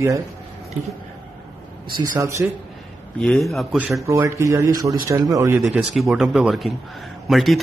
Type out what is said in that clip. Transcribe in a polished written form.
दिया है, ठीक है। इसी हिसाब से ये आपको शर्ट प्रोवाइड की जा रही है शॉर्ट स्टाइल में। और ये देखिए इसकी बॉटम पे वर्किंग मल्टी।